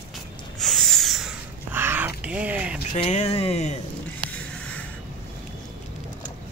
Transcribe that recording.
Damn, son.